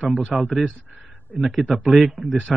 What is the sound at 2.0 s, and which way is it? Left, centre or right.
Speech, centre.